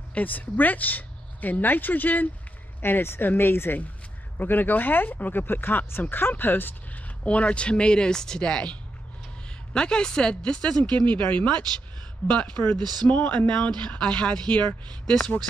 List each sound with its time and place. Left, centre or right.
0.1 s speech: left
2.8 s speech: left
4.4 s speech: left
5.4 s speech: left
7.2 s speech: left
9.8 s speech: left
12.3 s speech: left